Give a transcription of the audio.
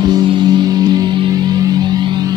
(no speech)